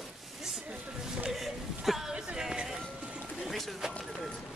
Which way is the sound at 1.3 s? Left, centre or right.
Centre.